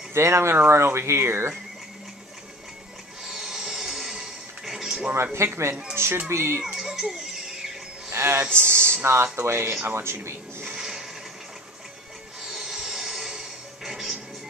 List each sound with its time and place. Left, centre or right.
0.1 s speech: right
3.3 s music: centre
5.1 s speech: right
6.6 s music: centre
8.1 s a man's voice: right
8.5 s speech: left
9.0 s speech: right
9.3 s speech: right
9.8 s speech: right
10.8 s a sound: centre
12.4 s music: centre